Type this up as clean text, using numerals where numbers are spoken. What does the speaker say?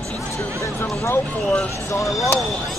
Two pins in a row for her. She's on a roll.